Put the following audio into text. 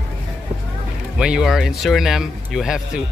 When you are in Suriname, you have to